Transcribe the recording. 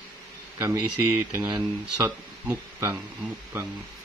Kami isi dengan short mukbang.